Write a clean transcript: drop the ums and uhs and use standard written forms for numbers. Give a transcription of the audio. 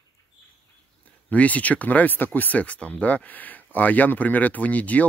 Но если человеку нравится такой секс там, да, а я, например, этого не делал.